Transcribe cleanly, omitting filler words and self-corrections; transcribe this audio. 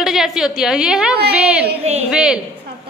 जैसी होती है। ये है वेल, वेल।